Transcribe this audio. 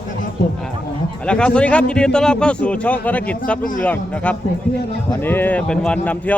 เอาละครับสวัสดีครับยินดีต้อนรับเข้าสู่ช่องธนกิจทรัพย์รุ่งเรืองนะครับ วันนี้เป็นวันนำเที่ยว